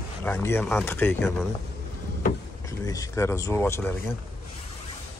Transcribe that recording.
Rangi ham antiqa ekan mana. Juda eshiklari zo'r ochilar ekan.